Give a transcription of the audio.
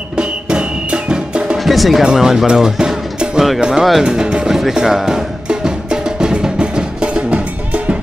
¿Qué es el carnaval para vos? Bueno, el carnaval refleja un